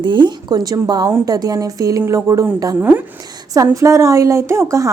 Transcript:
కొంచెం బాగుంటుంది అనే ఫీలింగ్లో కూడా ఉంటాను. సన్ఫ్లవర్ ఆయిల్ అయితే ఒక